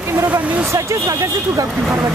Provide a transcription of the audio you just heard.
პატიმრობა მიუსაჯეს, მაგაზე თუ გაქვთ ინფორმაცია?